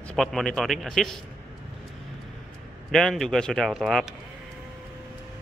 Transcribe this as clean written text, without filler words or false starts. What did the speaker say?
Spot monitoring assist, dan juga sudah auto up.